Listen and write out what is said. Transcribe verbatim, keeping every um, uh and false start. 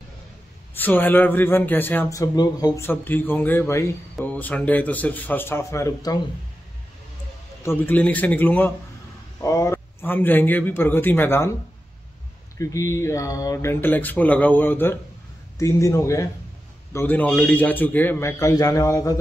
So hello everyone, कैसे हैं आप सब लोग? होप सब ठीक होंगे भाई। तो संडे है तो सिर्फ फर्स्ट हाफ में रुकता हूँ, तो अभी क्लिनिक से निकलूँगा और हम जाएंगे अभी प्रगति मैदान, क्योंकि डेंटल एक्सपो लगा हुआ है उधर। तीन दिन हो गए, दो दिन ऑलरेडी जा चुके हैं। मैं कल जाने वाला था।